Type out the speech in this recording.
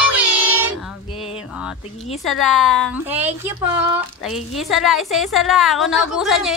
Okay, oh, tigigisa lang. Thank you po. Tagigisa lang, isa-isa lang. Kung naubusan nyo.